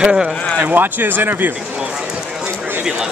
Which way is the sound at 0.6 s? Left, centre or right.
Right.